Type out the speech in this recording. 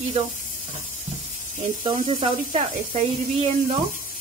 Entonces ahorita está hirviendo.